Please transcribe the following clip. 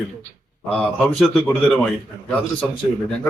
ഭവിഷ്യത്ത് ഗുരുതരമായിരിക്കും, യാതൊരു സംശയമില്ല. ഞങ്ങൾ.